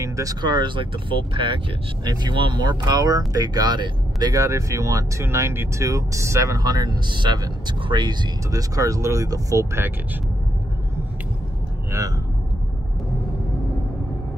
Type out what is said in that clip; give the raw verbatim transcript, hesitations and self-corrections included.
This car is like the full package. And if you want more power, they got it. They got it if you want two ninety-two, seven hundred and seven. It's crazy. So this car is literally the full package. Yeah.